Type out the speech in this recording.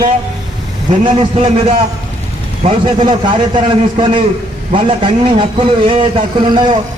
జర్నలిస్టుల మీద భవిష్యత్తులో కార్యాచరణ తీసుకొని వాళ్ళకి అన్ని హక్కులు ఏవైతే హక్కులు ఉన్నాయో.